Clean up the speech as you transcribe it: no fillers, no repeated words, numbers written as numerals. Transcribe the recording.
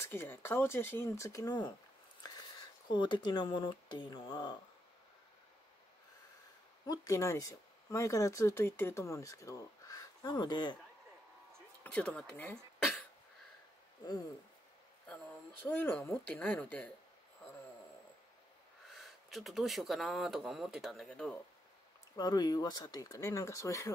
付きじゃない、顔写真付きの公的なものっていうのは、持ってないですよ。前からずっと言ってると思うんですけど。なので、ちょっと待ってね。うん。そういうのが持ってないので、ちょっとどうしようかなとか思ってたんだけど、悪い噂というかね、なんかそういうの。